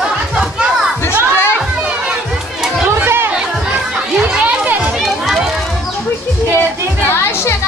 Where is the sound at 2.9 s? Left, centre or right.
Right.